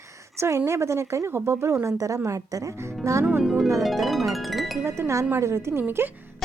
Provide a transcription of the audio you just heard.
So ಎಣ್ಣೆ ಬದನೆಕಾಯಿನ ಒಬ್ಬೊಬ್ಬರು ಒಂದೊಂದು ಥರ ಮಾಡ್ತಾರೆ. ನಾನು ಒಂದು 3-4 ಥರ ಮಾಡ್ತೀನಿ. ಇವತ್ತು ನಾನು ಮಾಡಿರೋ ರೀತಿ ನಿಮಗೆ.